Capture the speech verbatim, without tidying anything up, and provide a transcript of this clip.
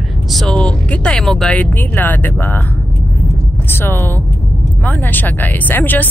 So, kita mo guide nila, 'di ba? So, mao na siya, guys. I'm just